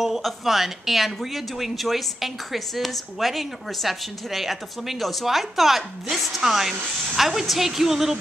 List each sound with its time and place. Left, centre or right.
0.0 s speech: centre